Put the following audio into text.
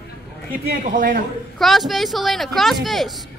Keep the ankle, Helena. Cross face, Helena. Cross face.